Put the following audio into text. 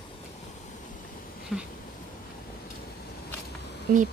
มี